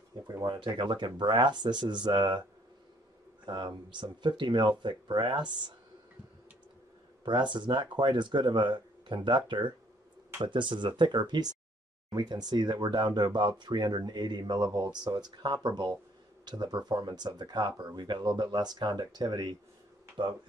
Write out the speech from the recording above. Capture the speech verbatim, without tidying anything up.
If we want to take a look at brass, this is uh, um, some fifty mil thick brass. Brass is not quite as good of a conductor, but this is a thicker piece. We can see that we're down to about three hundred eighty millivolts, so it's comparable to the performance of the copper. We've got a little bit less conductivity, but